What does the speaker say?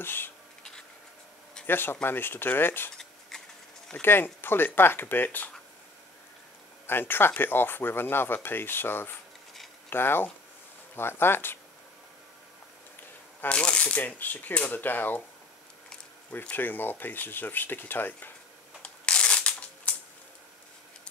Yes, I've managed to do it. Again, pull it back a bit and trap it off with another piece of dowel like that. And once again, secure the dowel with two more pieces of sticky tape.